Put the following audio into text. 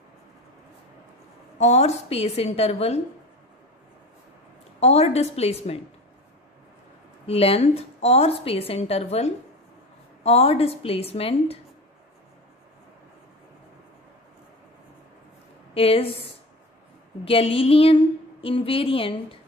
or space interval or displacement, length or space interval or displacement is Galilean invariant.